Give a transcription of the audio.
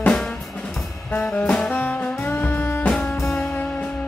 (no speech)